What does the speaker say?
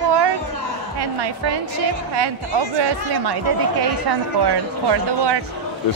And my friendship and obviously my dedication for the work.